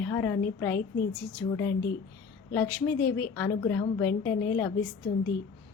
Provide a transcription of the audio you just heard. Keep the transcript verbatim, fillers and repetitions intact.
పరిహారాన్ని ప్రయత్నించి చూడండి. లక్ష్మీదేవి అనుగ్రహం వెంటనే లభిస్తుంది.